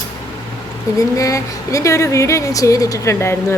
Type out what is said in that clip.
ഇതിന്റെ ഒരു വീഡിയോ ഞാൻ ചെയ്തിട്ടിട്ടുണ്ടായിരുന്നു.